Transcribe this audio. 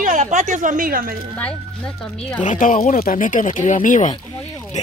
La Pati es su amiga, me dijo. Vaya, no es tu amiga. Pero estaba uno también que me escribió a mí, va. ¿Cómo dijo?